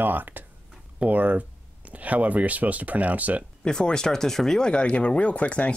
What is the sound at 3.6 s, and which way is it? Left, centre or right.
Speech, centre.